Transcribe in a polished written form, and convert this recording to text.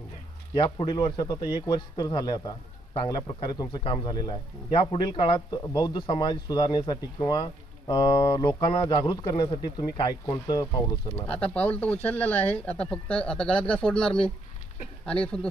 या पुढील वर्षात आता एक वर्ष तर झालं, आता चांगल्या प्रकारे तुमचं काम झालेलं आहे. या पुढील काळात बौद्ध समाज सुधारण्यासाठी किंवा लोकांना जागृत करण्यासाठी तुम्ही काय कोणतं पाऊल उचलणार? आता पाऊल तर उचललेलं आहे. आता फक्त आता गळ्यात का सोडणार मी आणि.